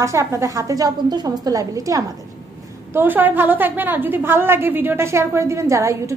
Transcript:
বাসায় আপনাদের হাতে যাওয়া পর্যন্ত সমস্ত লাইবিলিটি আমাদের। তো সবাই ভালো থাকবেন, আর যদি ভালো লাগে ভিডিওটা শেয়ার করে দিবেন। যারা ইউটিউব